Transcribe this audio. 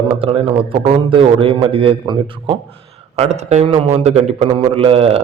காரணத்தினாலே நம்ம தொடர்ந்து ஒரே மாதிரி தான் இது பண்ணிகிட்ருக்கோம். அடுத்த டைம் நம்ம வந்து கண்டிப்பாக முறையில்.